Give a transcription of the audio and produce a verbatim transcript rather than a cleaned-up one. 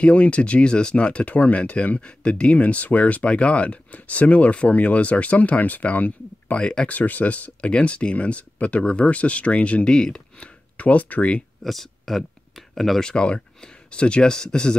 Appealing to Jesus not to torment him, the demon swears by God. Similar formulas are sometimes found by exorcists against demons, but the reverse is strange indeed. Twelftree, that's uh, another scholar, suggests this is